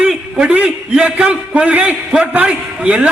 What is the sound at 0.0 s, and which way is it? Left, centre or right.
A man's voice, centre.